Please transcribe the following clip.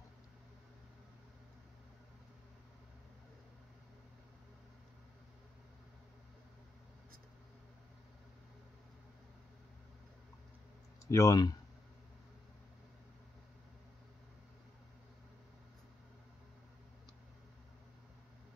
Yon.